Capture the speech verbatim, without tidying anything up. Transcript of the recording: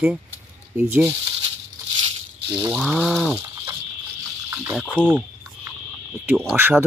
এই যে ওয়াও, দেখো একটি অসাধারণ।